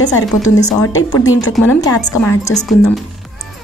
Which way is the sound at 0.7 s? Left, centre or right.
Centre.